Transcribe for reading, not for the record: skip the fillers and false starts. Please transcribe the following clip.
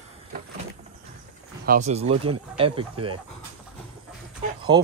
House is looking epic today.